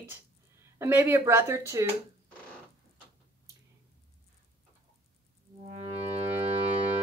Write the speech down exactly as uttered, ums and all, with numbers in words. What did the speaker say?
And maybe a breath or two.